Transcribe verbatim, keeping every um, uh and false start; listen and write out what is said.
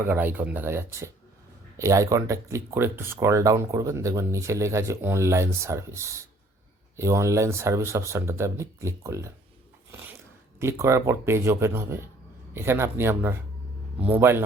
Icon দেখা যাচ্ছে। এই আইকনটা ক্লিক করে একটু স্ক্রল ডাউন করবেন, দেখবেন নিচে লেখা আছে অনলাইন সার্ভিস। এই অনলাইন সার্ভিস অপশানটাতে আপনি ক্লিক করলেন। ক্লিক করার পর পেজ ওপেন হবে। এখানে আপনি আপনার মোবাইল।